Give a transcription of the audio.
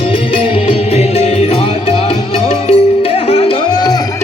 પેલી રાધાનો એ હાલો.